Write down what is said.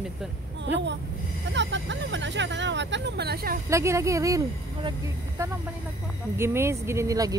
Dito. Oh, awa. Tanaw, tanong man na siya, tanawa, tanong man na siya. Lagi lagi real. Murag tanong ba nila ko ba? Gimis gini nila.